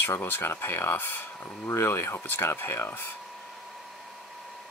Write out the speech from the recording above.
Struggle is going to pay off. I really hope it's going to pay off.